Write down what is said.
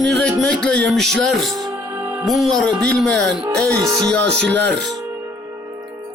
Ekmekle yemişler. Bunları bilmeyen ey siyasiler.